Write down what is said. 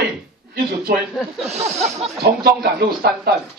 一直追，从中港路三段。